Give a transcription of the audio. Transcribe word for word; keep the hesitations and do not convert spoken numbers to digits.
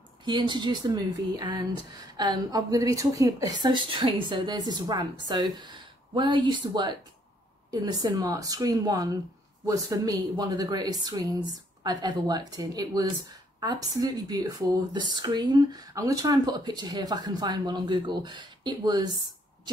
He introduced the movie, and um, I'm gonna be talking, it's so strange, so there's this ramp. So where I used to work in the cinema, screen one was for me one of the greatest screens I've ever worked in. It was absolutely beautiful. The screen, I'm gonna try and put a picture here if I can find one on Google. It was